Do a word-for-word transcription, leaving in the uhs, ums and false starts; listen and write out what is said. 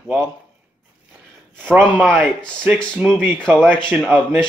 Well, from my six movie collection of Mission